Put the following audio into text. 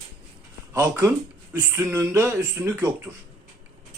Halkın üstünlüğünde üstünlük yoktur.